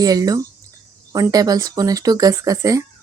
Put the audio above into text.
ಎಳ್ಳು, 1 ಟೇಬಲ್ ಸ್ಪೂನಷ್ಟು ಗಸಗಸೆ.